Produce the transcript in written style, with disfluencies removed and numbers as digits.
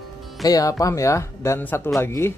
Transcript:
Oke ya, paham ya. Dan satu lagi,